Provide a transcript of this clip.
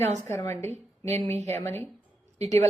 నమస్కారం అండి. నేను మీ హేమని. ఇటీవల